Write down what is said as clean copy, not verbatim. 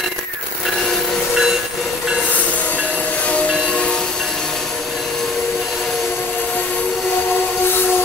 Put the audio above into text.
(no speech)